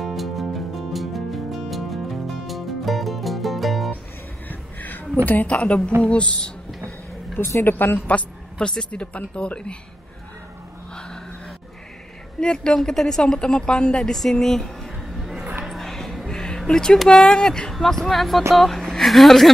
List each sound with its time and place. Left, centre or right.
0.0 s music: centre
4.5 s a sound: left
5.2 s speech: left
7.3 s a woman's voice: left
7.7 s a woman's voice: left
8.5 s speech: centre
12.4 s a woman's voice: centre
15.1 s a sound: centre
15.6 s music: centre
16.3 s a woman's voice: centre